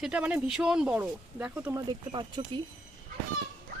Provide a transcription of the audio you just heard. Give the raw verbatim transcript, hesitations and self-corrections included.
সেটা মানে ভীষণ বড়। দেখো তোমরা দেখতে পাচ্ছ কি।